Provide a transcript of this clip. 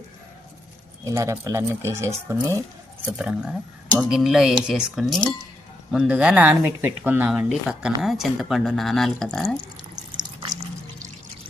ఇలా రెప్పలన్నీ తీసేసుకుని శుభ్రంగా ఒక గిన్నెలో వేసేసుకుని ముందుగా నానబెట్టి పెట్టుకుందామండి. పక్కన చింతపండు నానాలి కదా.